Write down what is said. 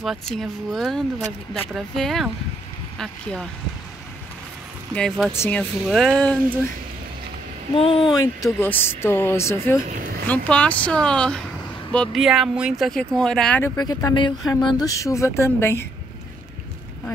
Gaivotinha voando, vai dar pra ver ela? Aqui, ó. Gaivotinha voando. Muito gostoso, viu? Não posso bobear muito aqui com o horário, porque tá meio armando chuva também.